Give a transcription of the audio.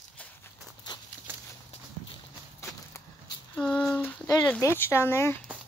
There's a ditch down there.